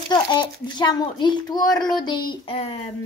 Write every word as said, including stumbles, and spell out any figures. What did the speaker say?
Questo è, diciamo, il tuorlo dei, ehm,